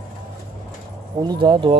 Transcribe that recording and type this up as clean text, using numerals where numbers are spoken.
Uludağ Doğal.